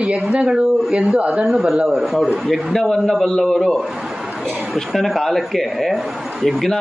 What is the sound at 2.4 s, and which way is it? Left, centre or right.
A man's voice, centre.